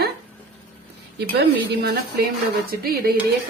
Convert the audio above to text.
இப்ப மீடியமான ஃப்ளேம்ல வச்சுட்டு இடையிடையே.